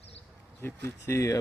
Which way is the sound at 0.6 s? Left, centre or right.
Left.